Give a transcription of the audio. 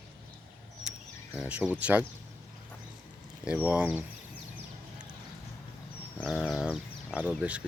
সবুজ শাক এবং আরও বেশ।